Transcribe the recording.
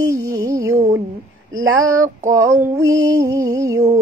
Laqawiyyun.